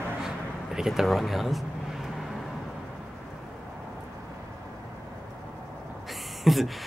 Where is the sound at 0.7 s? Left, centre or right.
Centre.